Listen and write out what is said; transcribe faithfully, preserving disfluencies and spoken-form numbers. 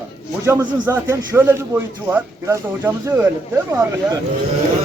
Hocamızın zaten şöyle bir boyutu var. Biraz da hocamızı övelim değil mi abi ya?